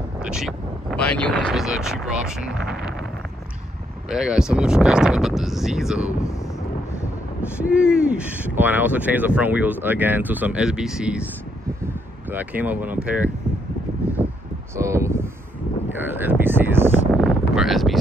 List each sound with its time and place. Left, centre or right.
0.2 s speech: centre
4.1 s speech: centre
7.7 s speech: centre
12.3 s speech: centre
14.8 s speech: centre
17.1 s a sound: centre